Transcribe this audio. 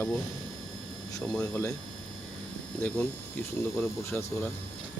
সময় হলে। দেখুন কি সুন্দর করে বসে আছে ওরা।